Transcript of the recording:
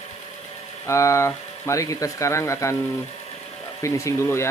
Mari kita sekarang akan finishing dulu ya.